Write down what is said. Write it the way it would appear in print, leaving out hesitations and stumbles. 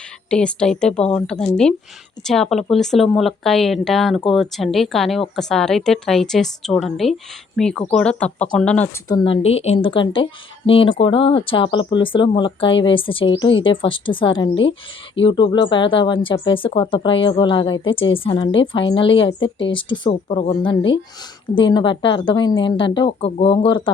Taste అయితే బాగుంటుందండి. చేపల పులుసులో ములక్కాయ ఏంటా అనుకోవచ్చండి, కానీ ఒక్కసారి అయితే ట్రై చేసి చూడండి, మీకు కూడా తప్పకుండా నచ్చుతుందండి. ఎందుకంటే నేను కూడా చేపల పులుసులో ములక్కాయ వేసి చేయటం ఇదే ఫస్ట్ సారి అండి. యూట్యూబ్లో పెడదామని చెప్పేసి కొత్త ప్రయోగం లాగా అయితే చేశానండి. ఫైనల్లీ అయితే టేస్ట్ సూపర్గా ఉందండి. దీన్ని బట్టి అర్థమైంది ఏంటంటే ఒక గోంగూర.